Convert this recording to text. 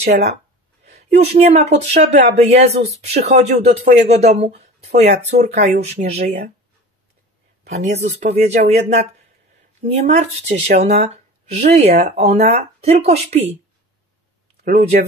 Już nie ma potrzeby, aby Jezus przychodził do twojego domu. Twoja córka już nie żyje. Pan Jezus powiedział jednak: nie martwcie się, ona żyje, ona tylko śpi. Ludzie